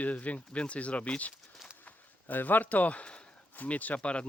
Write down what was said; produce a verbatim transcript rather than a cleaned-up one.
więcej zrobić. Warto mieć aparat.